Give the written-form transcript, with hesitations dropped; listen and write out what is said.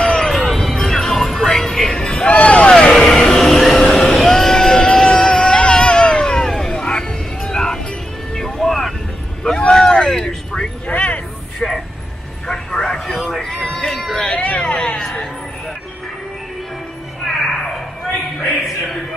You're going great, kid. You won. Looks like Radiator Springs has a new champ. Congratulations. Congratulations. Wow, great race, everybody.